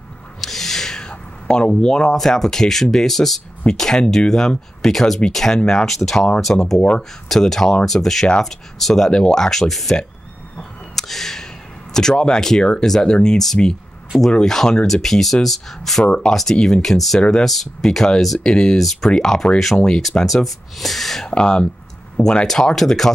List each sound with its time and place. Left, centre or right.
0.4 s speech: centre
6.8 s speech: centre
7.2 s speech: centre
11.0 s a sound: centre
11.9 s speech: centre
17.2 s speech: centre
17.5 s speech: centre
20.0 s speech: centre
21.3 s speech: centre
22.5 s speech: centre